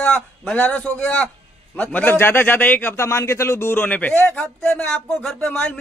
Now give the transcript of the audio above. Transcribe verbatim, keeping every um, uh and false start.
बनारस हो गया, मतलब मतलब ज्यादा ज्यादा एक हफ्ता मान के चलो दूर होने पे। एक हफ्ते में आपको घर पे माल।